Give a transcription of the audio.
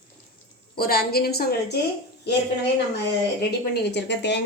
ஒரு 5 நிமிஷம் கழித்து ஏற்கனவே நம்ம ரெடி பண்ணி வச்சுருக்க தேங்காய்.